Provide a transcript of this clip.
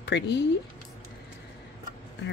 Pretty.